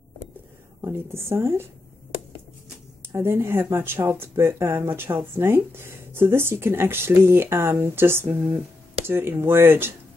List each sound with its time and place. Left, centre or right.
0.9 s speech: right
3.2 s speech: right